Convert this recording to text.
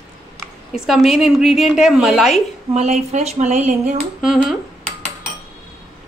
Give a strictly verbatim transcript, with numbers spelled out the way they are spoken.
इसका main ingredient है मलाई। मलाई, फ्रेश मलाई लेंगे हम। हम्म हम्म।